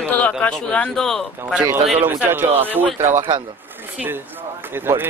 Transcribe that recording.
Todo acá ayudando para Sí, están todos los muchachos a full trabajando. Sí. Bueno.